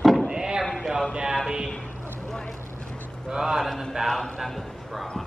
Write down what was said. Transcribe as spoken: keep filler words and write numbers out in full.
There we go, Gabby. Good, and then balance down to the trot.